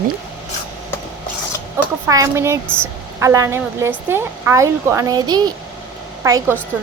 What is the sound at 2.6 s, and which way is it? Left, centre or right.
Speech, centre.